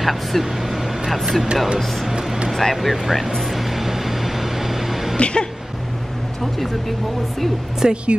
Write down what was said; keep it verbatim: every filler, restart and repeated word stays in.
How soup, how soup goes. 'Cause I have weird friends. I told you it's a big bowl of soup. It's a huge.